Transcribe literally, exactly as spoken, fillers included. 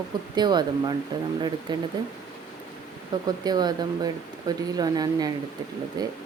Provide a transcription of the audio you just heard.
കുത്തിയ ഗോതമ്പാണ് കേട്ടോ നമ്മൾ എടുക്കേണ്ടത്. അപ്പോൾ കുത്തിയ ഗോതമ്പ് എടുത്ത് ഒരു കിലോനാണ് ഞാൻ എടുത്തിട്ടുള്ളത്.